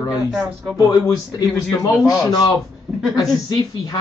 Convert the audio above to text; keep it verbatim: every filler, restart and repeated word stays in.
But it was it was the He was using the force. motion of as if he had.